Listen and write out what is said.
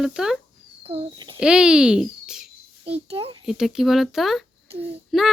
তো? 8। এটা কি বলতো?